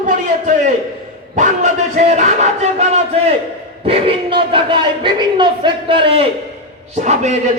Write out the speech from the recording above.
পড়িয়েছে। বাংলাদেশের আনাচে কানাচে বিভিন্ন জায়গায় বিভিন্ন সেক্টরে সাবেক।